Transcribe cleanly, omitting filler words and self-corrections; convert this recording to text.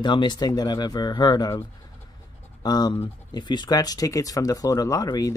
Dumbest thing that I've ever heard of. If you scratch tickets from the Florida Lottery,